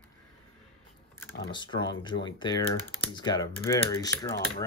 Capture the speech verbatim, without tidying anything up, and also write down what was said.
On a strong joint there. He's got a very strong